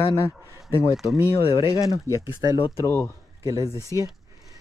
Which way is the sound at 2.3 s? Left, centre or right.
Left.